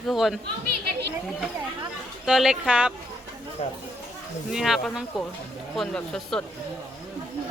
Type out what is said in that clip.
ทุกคน ตัวเล็กครับ นี่ฮะปลาท่องโกะคนแบบสดๆ